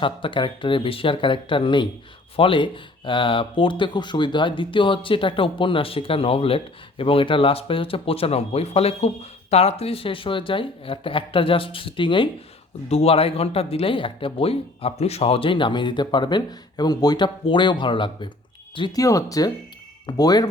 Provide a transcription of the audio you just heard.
7টা ক্যারেক্টারের বেশি আর ক্যারেক্টার নেই, ফলে পড়তে খুব সুবিধা হয়। দ্বিতীয় হচ্ছে এটা একটা উপন্যাসিকা, নভলেট, এবং এটা লাস্ট পেজ হচ্ছে 95, ফলে খুব তাড়াতাড়ি শেষ হয়ে যায়। একটা একটা জাস্ট সিটিংয়েই 2-2.5 ঘন্টা দিলেই একটা বই আপনি সহজেই নামিয়ে দিতে পারবেন এবং বইটা পড়েও ভালো লাগবে। তৃতীয় হচ্ছে বইয়ের।